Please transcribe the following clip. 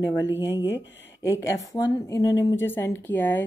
वाली हैं। ये एक F1 इन्होंने मुझे सेंड किया है।